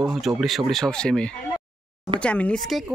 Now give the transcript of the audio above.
झोपडी सोपडी सब सेमै। अब चाहिँ हामी निस्केको।